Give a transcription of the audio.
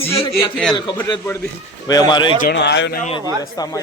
GAL. ખબર જ પડતી. ભાઈ, અમારો એક જણો આવ્યો નહીં હજી રસ્તામાં.